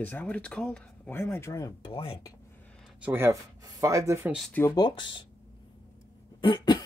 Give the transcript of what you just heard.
Is that what it's called? Why am I drawing a blank? So we have 5 different steelbooks.